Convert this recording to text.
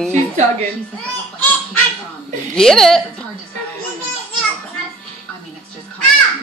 She's tugging. Get it. It's hard to tell. I mean, it's just.